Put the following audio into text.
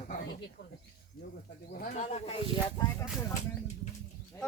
हे करू दे.